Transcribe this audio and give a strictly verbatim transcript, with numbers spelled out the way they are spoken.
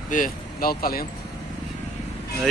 De dar o talento.